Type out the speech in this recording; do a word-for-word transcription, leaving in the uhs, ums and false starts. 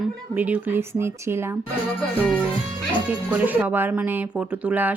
Video clips নিচ্ছিলাম। তো এক এক করে সবার মানে ফটো তোলা।